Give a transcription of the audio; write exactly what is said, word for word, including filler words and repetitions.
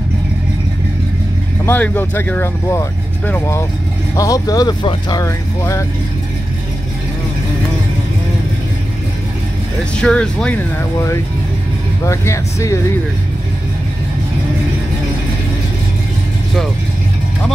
I might even go take it around the block. It's been a while. I hope the other front tire ain't flat. It sure is leaning that way, but I can't see it either. So.